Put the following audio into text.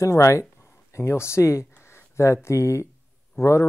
And right, and you'll see that the rotary